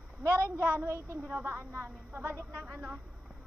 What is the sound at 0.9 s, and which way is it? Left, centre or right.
Speech, right.